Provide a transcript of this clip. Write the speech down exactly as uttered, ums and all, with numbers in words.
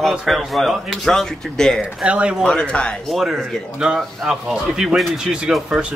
Crown Royal. Drunk, truth or dare. L A water. Monetized. Water. Let's get it. Not alcohol. If you win, you choose to go first.